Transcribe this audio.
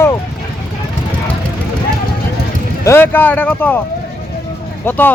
এ কা, এটা কত? কত?